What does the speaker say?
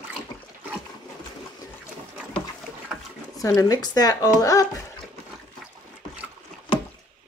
So I'm going to mix that all up.